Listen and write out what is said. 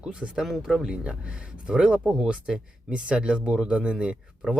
Систему управління, створила погости, місця для збору данини,